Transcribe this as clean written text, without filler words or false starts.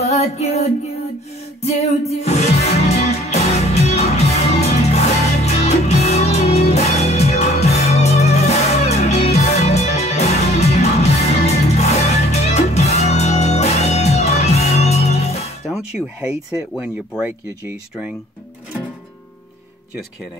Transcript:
What you do. Don't you hate it when you break your G-string? Just kidding.